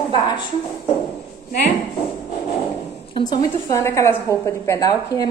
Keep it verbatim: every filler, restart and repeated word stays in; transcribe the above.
Por baixo, né? Eu não sou muito fã daquelas roupas de pedal que é